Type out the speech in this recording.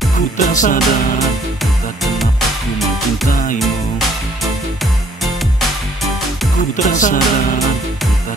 Ku tak sadar entah kenapa ku mencintaimu. Ku tak sadar entah.